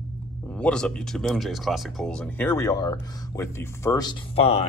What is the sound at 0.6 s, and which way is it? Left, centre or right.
Speech, centre.